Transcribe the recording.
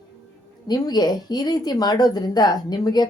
ನಿಮಗೆ ಈ ರೀತಿ ಮಾಡೋದ್ರಿಂದ ನಿಮಗೆ.